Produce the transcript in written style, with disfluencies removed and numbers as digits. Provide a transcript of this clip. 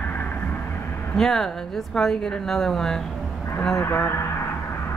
Yeah, just probably get another one, another bottle.